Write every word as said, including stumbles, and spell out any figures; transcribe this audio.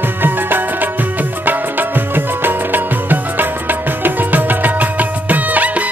(no speech)